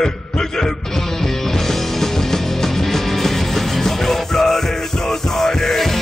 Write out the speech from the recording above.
Victim of your bloody society.